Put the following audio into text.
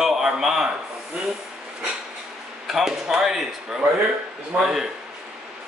Armand. Come try this, bro. Right here? It's mine. Right here.